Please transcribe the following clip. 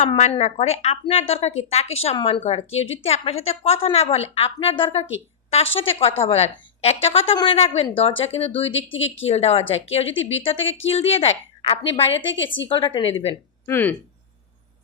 সম্মান না করে, আপনার দরকার কি তাকে সম্মান করার? কেউ যদি আপনার সাথে কথা না বলে, আপনার দরকার কি তার সাথে কথা বলার? একটা কথা মনে রাখবেন, দরজা কিন্তু দুই দিক থেকে খিল দেওয়া যায়। কেউ যদি ভিতর থেকে খিল দিয়ে দেয়, আপনি বাইরে থেকে শিকলটা টেনে দিবেন। হুম।